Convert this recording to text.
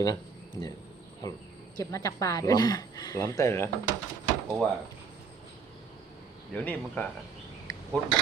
นะ เนี่ย เก็บมาจากป่าด้วยนะ ลำแต๊นะ เพราะว่า เดี๋ยวนี้มันก็ คนบ่